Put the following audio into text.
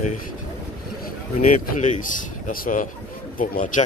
We need police. That's where I bought my jacket.